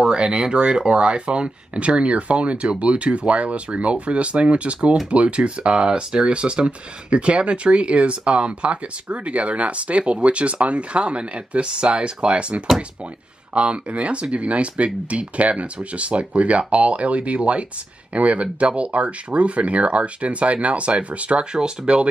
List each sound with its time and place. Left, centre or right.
0.0 s speech: centre